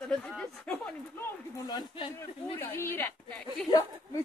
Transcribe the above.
Siis mis loomki mul on. Puurihiireke. Jah.